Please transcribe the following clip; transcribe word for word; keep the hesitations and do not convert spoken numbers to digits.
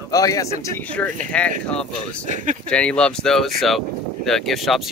Oh yes, and t-shirt and hat combos. Jenny loves those, so the gift shop's